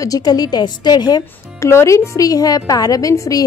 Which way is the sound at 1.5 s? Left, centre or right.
Left.